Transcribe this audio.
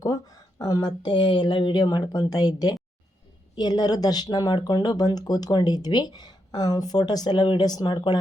ಮತ್ತು ಎಲ್ಲ ವೀಡಿಯೋ ಮಾಡ್ಕೊತಾ ಇದ್ದೆ. ಎಲ್ಲರೂ ದರ್ಶನ ಮಾಡಿಕೊಂಡು ಬಂದು ಕೂತ್ಕೊಂಡಿದ್ವಿ. ಫೋಟೋಸ್ ಎಲ್ಲ ವೀಡಿಯೋಸ್ ಮಾಡ್ಕೊಳ್ಳೋಣ.